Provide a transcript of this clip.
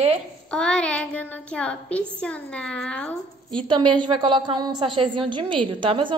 Orégano, que é opcional. E também a gente vai colocar um sachêzinho de milho, tá, meus